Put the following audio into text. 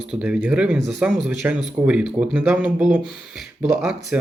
99 гривень за саму звичайну сковорідку. От недавно була акція.